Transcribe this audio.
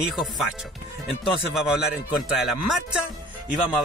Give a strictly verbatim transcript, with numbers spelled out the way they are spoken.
Hijo es facho. Entonces vamos a hablar en contra de las marchas y vamos a